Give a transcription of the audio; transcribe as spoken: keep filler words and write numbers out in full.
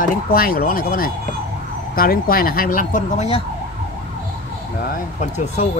Đến quai của nó này các bác này. Cao đến quai là hai mươi lăm phân các bác nhá. Đấy, còn chiều sâu của